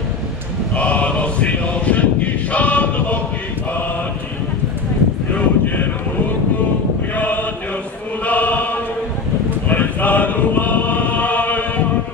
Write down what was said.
Áno, synov všetkých šarnobokých páni, ľudia ruku priateľstvu daj, len zarúbaj.